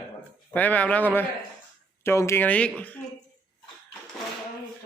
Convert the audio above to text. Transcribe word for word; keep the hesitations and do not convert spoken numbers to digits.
ไปไปอาบน้ำกันไป โจงเกงอะไรอีก นี่